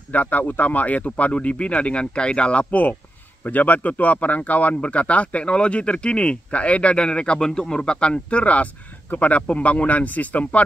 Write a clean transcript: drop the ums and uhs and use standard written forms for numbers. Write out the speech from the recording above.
Data utama iaitu padu dibina dengan kaedah lapuk. Pejabat Ketua Perangkawan berkata, teknologi terkini, kaedah dan reka bentuk merupakan teras kepada pembangunan sistem padu.